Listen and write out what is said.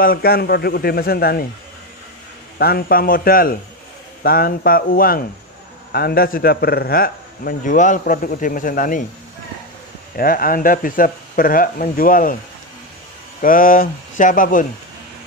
Jualkan produk UD Mesin Tani tanpa modal, tanpa uang. Anda sudah berhak menjual produk UD Mesin Tani. Ya, Anda bisa berhak menjual ke siapapun.